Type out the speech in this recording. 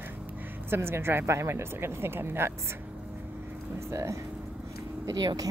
Someone's gonna drive by and wonder if they're gonna think I'm nuts with the video camera.